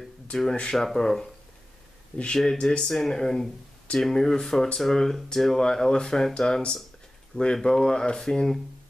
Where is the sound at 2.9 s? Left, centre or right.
Centre.